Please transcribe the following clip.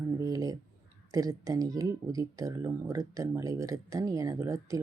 வேலே. திருத்தணியில் உதித்தருளும் ஒருத்தன் மலைவிருத்தன் எனதுளத்தில்.